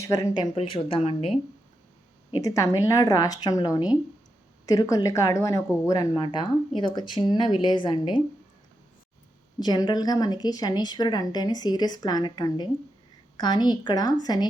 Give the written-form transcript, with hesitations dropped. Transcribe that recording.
Easwaran temple చూద్దామండి. ఇది తమిళనాడు రాష్ట్రంలోని తిరుకొల్లికాడు అనే ఒక ఊరు అనమాట. ఇది ఒక చిన్న విలేజ్ అండి. జనరల్గా మనకి శనీశ్వరుడు అంటేనే సీరియస్ ప్లానెట్ అండి. కానీ ఇక్కడ శని.